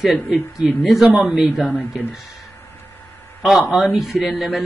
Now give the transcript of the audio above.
Etki ne zaman meydana gelir? A. Ani frenlemeler.